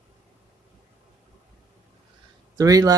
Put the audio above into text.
Three